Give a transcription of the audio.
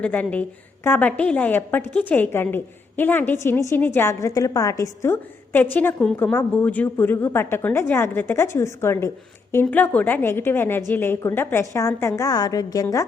కూడదండి. కాబట్టి ఇలా ఎప్పటికీ చేయకండి. ఇలాంటి చిన్ని చిన్ని జాగ్రత్తలు పాటిస్తూ తెచ్చిన కుంకుమ బూజు పురుగు పట్టకుండా జాగ్రత్తగా చూసుకోండి. ఇంట్లో కూడా నెగిటివ్ ఎనర్జీ లేకుండా ప్రశాంతంగా ఆరోగ్యంగా.